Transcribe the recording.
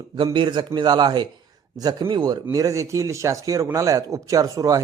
गंभीर जखमी झाला आहे. जखमीवर मिरज येथील शासकीय रुग्णालयात उपचार सुरू आहे.